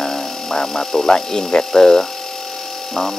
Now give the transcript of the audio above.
Mà tủ lạnh inverter nó.